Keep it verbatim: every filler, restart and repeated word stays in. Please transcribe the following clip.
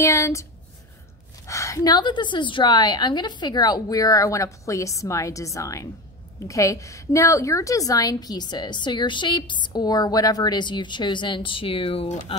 And now that this is dry, I'm gonna figure out where I wanna place my design. Okay, now your design pieces, so your shapes or whatever it is you've chosen to